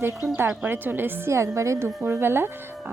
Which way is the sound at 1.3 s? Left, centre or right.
Right.